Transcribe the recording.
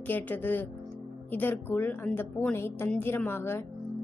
கேட்டது. இதற்குள் அந்த பூனை தந்திரமாக.